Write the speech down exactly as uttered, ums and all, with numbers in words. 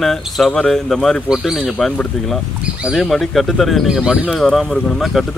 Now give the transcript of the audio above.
சவறு இந்த மாதிரி போட்டு நீங்கள் பயன்படுத்திக்கலாம். அதே மாதிரி கட்டுத்தரையை நீங்கள் மடிநோய் வராமல் இருக்கணும்னா கட்டு.